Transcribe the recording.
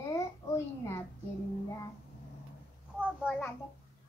O'ynab kelinglar. Xo'p bo'ladi.